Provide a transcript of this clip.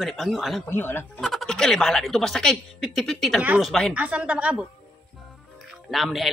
Gani pangyo alang. Pangyo alang. Ikaw bahala dito basta kay 50-50 tang tulos bahin. Asa man ta makabot? Naam ni.